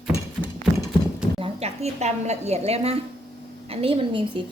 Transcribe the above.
หลังจากที่ตำละเอียดแล้วนะ อันนี้มันมีสี